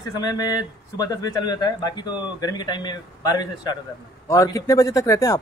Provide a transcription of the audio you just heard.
इस समय में सुबह 10 बजे चालू रहता है, बाकी तो गर्मी के टाइम में 12 बजे से स्टार्ट होता है अपना। और कितने बजे तक रहते हैं आप?